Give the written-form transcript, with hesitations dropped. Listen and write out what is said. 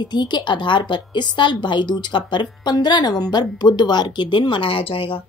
तिथि के आधार पर इस साल भाई दूज का पर्व 15 नवंबर बुधवार के दिन मनाया जाएगा।